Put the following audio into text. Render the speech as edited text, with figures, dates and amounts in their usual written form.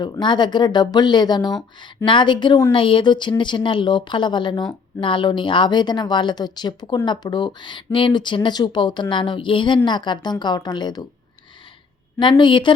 నా దగ్గర డబ్బులు లేదనో, నా దగ్గర ఉన్న ఏదో చిన్న చిన్న లోపాల వలనో నాలోని ఆవేదన వాళ్ళతో చెప్పుకున్నప్పుడు నేను చిన్న చూపు అవుతున్నాను. ఏదని నాకు అర్థం కావటం లేదు. నన్ను ఇతరులు.